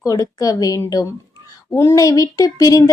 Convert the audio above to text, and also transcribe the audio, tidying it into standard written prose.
கொடுக்க வேண்டும். உன்னை விட்டு பிரிந்த.